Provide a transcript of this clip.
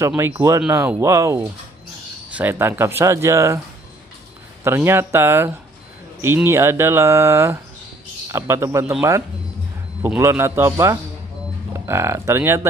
Sama iguana. Wow, saya tangkap saja. Ternyata ini adalah apa teman-teman? Bunglon atau apa? Nah, ternyata